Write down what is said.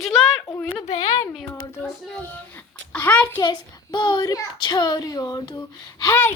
Oyuncular oyunu beğenmiyordu. Herkes bağırıp çağırıyordu. Her